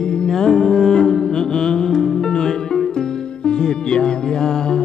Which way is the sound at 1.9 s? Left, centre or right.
Centre.